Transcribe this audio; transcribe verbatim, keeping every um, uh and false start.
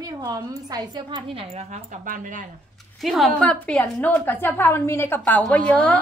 พี่หอมใส่เสื้อผ้าที่ไหนล่ะคะกลับบ้านไม่ได้นะ พี่หอมก็เปลี่ยนโน่นกับเสื้อผ้ามันมีในกระเป๋าก็เยอะ